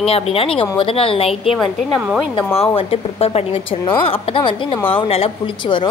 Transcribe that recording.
அப்படின்னா நீங்கள் முதல் நாள் நைட்டே வந்துட்டு நம்ம இந்த மாவு வந்துட்டு ப்ரிப்பேர் பண்ணி வச்சிடணும். அப்போ தான் வந்துட்டு இந்த மாவு நல்லா புளிச்சு வரும்.